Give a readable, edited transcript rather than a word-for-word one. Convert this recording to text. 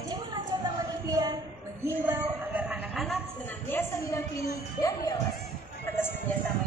Manajemen Ancol Taman Impian menghimbau agar anak-anak senantiasa didampingi dan diawasi. Atas kerjasama.